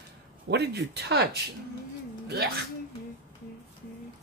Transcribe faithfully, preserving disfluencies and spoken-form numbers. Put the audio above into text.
What did you touch? Ugh.